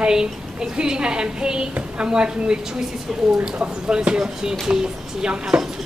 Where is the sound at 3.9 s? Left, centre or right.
Right.